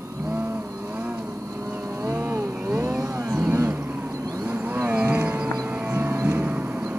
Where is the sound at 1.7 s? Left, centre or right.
Right.